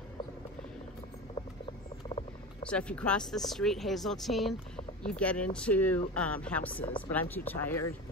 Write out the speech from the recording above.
So if you cross the street, Hazeltine, you get into houses, but I'm too tired.